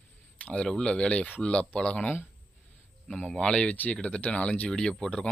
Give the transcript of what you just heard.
அதில் உள்ள வேலையை ஃபுல்லாக பழகணும். நம்ம வாழையை வச்சு கிட்டத்தட்ட 4-5 வீடியோ போட்டிருக்கோம்.